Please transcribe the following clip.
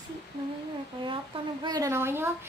Sih namanya kelihatan, pokoknya ada namanya lah.